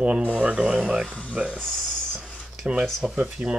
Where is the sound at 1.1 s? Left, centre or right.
Left.